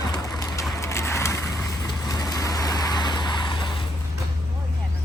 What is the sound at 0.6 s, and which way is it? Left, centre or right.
Vehicle, centre.